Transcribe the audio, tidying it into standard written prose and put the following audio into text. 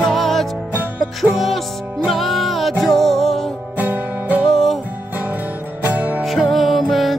Across my door. Oh, come and